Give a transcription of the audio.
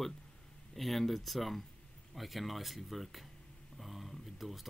And it's I can nicely work with those.